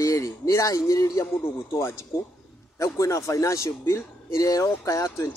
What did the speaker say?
Rĩrĩ nĩ ĩrahinyĩrĩria mũndũ ũgwĩtwo Wanjikũ. Rĩu kwĩna financial bill ĩrĩa ĩroka ya.